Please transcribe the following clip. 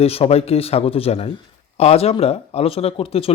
সবাইকে স্বাগত জানাই। আজ আমরা আলোচনা করতে।